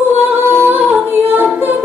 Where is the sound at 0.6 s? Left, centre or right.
Right.